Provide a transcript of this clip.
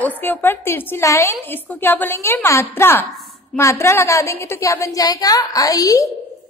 उसके ऊपर तिरछी लाइन, इसको क्या बोलेंगे? मात्रा। मात्रा लगा देंगे तो क्या बन जाएगा? आई।